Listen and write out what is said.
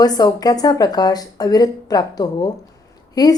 व सौख्याचा प्रकाश अविरत प्राप्त हो, ही.